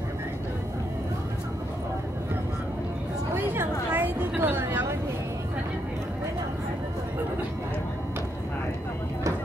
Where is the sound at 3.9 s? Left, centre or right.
Right.